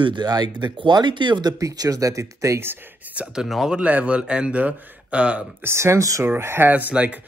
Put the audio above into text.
Like the quality of the pictures that it takes, it's at another level, and the sensor has like